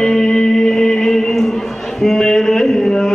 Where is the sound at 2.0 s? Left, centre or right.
Centre.